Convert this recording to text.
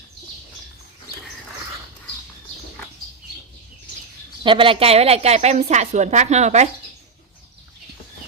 ไปไล่ไก่ ไปไล่ไก่ ไป มันสะสวนผักเฮาไป